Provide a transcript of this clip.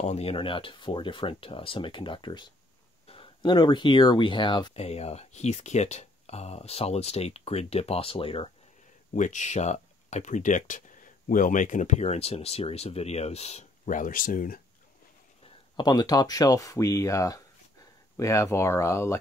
on the internet for different semiconductors. And then over here we have a Heathkit solid-state grid dip oscillator, which I predict will make an appearance in a series of videos rather soon. Up on the top shelf we have our